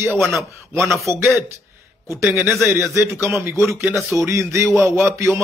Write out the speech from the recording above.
Wana forget kutengeneza area zetu kama Migori, ukienda Sori, Ndhiwa, wapi, Homa.